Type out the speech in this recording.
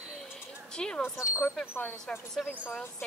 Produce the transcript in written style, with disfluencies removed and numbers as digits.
GMOs help corporate farmers by preserving soil,